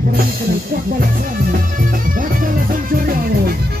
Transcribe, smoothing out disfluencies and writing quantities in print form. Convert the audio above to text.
Por ahí con el Cuaco Alazán, Cuaco Alazán chorreado.